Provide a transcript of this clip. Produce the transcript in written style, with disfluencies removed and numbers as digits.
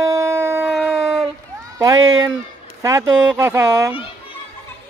Poin 1-0.